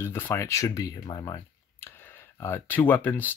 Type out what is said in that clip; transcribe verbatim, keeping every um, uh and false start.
Defiant should be, in my mind. Uh, two weapons,